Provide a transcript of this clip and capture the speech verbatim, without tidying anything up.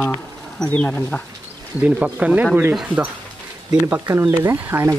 అది నరేంద్ర. దీని పక్కనే గుడి. దీని పక్కన ఉండేదే ఆయన.